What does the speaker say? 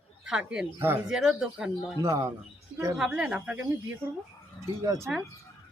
থাকেন, হ্যাঁ। নিজেরও দোকান নয়। না না। কি করে ভাবলেন আপনাকে আমি বিয়ে করবো? ঠিক আছে। হ্যাঁ।